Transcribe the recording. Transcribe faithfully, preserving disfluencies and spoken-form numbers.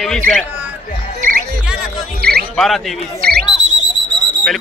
तेईस है, बारह तेईस।